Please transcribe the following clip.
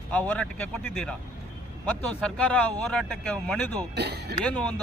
ಆ ಹೋರಾಟಕ್ಕೆ ಕೊಟ್ಟಿದ್ದೀರಾ. ಮತ್ತು ಸರ್ಕಾರ ಹೋರಾಟಕ್ಕೆ ಮಣಿದು ಏನು ಒಂದು.